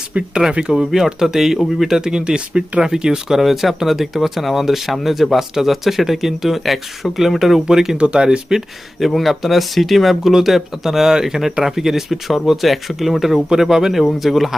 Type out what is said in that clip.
Speed traffic OBB, অর্থাৎ এই ওবিবিটাতে কিন্তু speed traffic use করা হয়েছে। আপনারা দেখতে পাচ্ছেন আমাদের সামনে যে বাসটা যাচ্ছে সেটা কিন্তু 100 কিলোমিটারের উপরে কিন্তু তার স্পিড, এবং আপনারা সিটি ম্যাপগুলোতে আপনারা এখানে ট্রাফিকের স্পিড সর্বোচ্চ 100 কিলোমিটারের উপরে পাবেন এবং যেগুলো